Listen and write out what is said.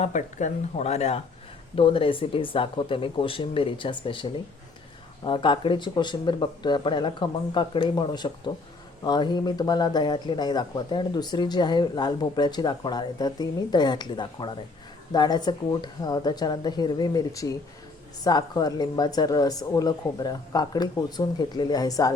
पटकन होणाऱ्या दोन रेसिपीज दाखवते मी कोशिंबिरीच्या स्पेशली. काकडीची कोशिंबीर बघतोय आपण, याला खमंग काकडी म्हणू शकतो. ही मी तुम्हाला दह्यातली नाही दाखवते आणि दुसरी जी आहे लाल भोपळ्याची दाखवणार आहे, तर ती मी दह्यातली दाखवणार आहे. दाण्याचं कूट, त्याच्यानंतर हिरवी मिरची, साखर, लिंबाचा रस, ओलं खोबरं, काकडी कोचून घेतलेली आहे साल.